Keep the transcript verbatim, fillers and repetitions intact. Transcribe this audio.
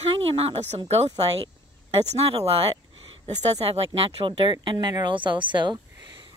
Tiny amount of some goethite. It's not a lot. This does have like natural dirt and minerals also.